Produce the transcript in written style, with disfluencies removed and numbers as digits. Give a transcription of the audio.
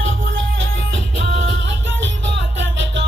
ఆకలి మాత్రమే.